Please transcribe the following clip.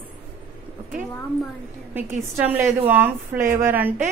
Okay, మీకు ఇష్టం లేదు వామ్ ఫ్లేవర్ అంటే.